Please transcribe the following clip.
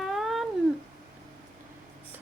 น